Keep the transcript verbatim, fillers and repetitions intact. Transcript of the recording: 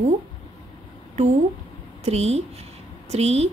Two three three.